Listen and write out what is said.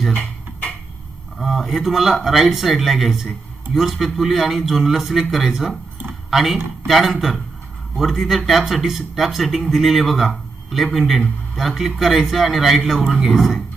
हे तुम्हाला राईट साईडला घ्यायचं आहे. युअर्स फेथफुली आणि झोनला सिलेक्ट करायचं आणि त्यानंतर वरती ते टॅबसाठी टॅब सेटिंग दिलेली आहे बघा, लेफ्ट इंडेंट, त्याला क्लिक करायचं आणि राईटला ओढून घ्यायचं आहे.